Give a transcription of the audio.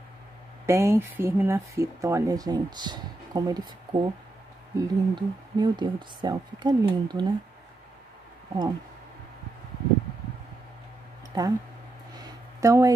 Bem firme na fita, olha, gente, como ele ficou lindo. Meu Deus do céu, fica lindo, né? Ó. Tá? Então, é